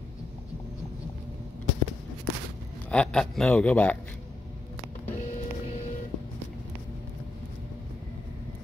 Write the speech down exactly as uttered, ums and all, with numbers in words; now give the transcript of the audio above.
Ah, ah, no, go back.